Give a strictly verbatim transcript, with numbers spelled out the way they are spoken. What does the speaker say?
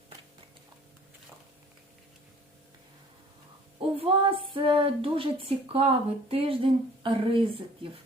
У вас дуже цікавий тиждень ризиків.